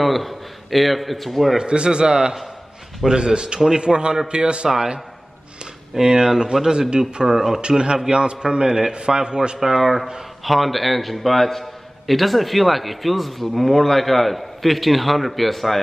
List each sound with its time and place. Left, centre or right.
0.0 s a man's voice: centre
1.6 s a man's voice: right
5.9 s a man's voice: right
7.2 s speech: centre
7.6 s a man's voice: right
9.6 s a man's voice: centre